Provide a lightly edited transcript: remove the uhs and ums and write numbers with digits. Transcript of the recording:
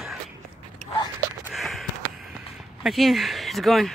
My team is going.